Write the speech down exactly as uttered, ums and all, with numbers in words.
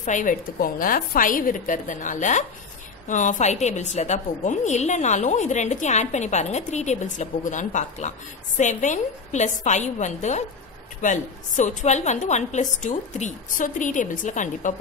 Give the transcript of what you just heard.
Five எடுத்துக்கோங்க. Five இருக்கிறதுனால five டேபிள்ஸில் தான் போகும். இல்லைனாலும் இது ரெண்டுத்தையும் ஆட் பண்ணி பாருங்க, த்ரீ டேபிள்ஸில் போகுதான்னு பார்க்கலாம். Seven plus five வந்து twelve. So twelve வந்து one plus two three. So three டேபிள்ஸில் கண்டிப்பாக.